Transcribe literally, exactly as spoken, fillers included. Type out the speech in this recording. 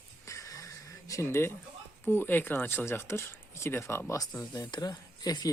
Şimdi bu ekran açılacaktır. İki defa bastığınızda Enter'a F yedi.